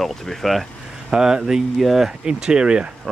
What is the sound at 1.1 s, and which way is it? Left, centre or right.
Speech, centre.